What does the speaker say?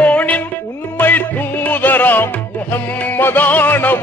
உண்மை தூதராம் முஹம்மதான.